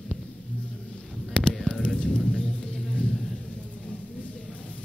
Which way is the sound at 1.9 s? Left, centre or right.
Centre.